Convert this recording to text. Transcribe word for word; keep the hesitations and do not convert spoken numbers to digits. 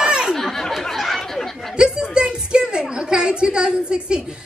This is Thanksgiving, okay, two thousand sixteen.